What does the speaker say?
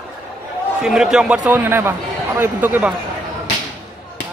សៀមរាបចង់បត់សូនថ្ងៃនេះបាទអត់អីបន្ទុកទេបាទ។